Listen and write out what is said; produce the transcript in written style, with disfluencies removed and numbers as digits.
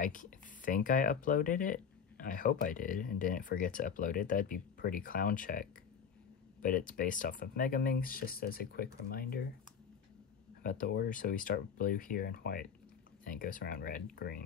I think I uploaded it. I hope I did and didn't forget to upload it. That'd be pretty clown check. But it's based off of Megaminx, just as a quick reminder about the order. So we start with blue here and white, and it goes around red, green.